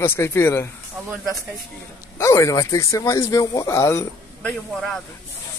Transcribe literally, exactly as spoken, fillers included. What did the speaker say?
Universo Caipira. Alô, Universo Caipira. Não, ele vai ter que ser mais bem-humorado. Bem-humorado?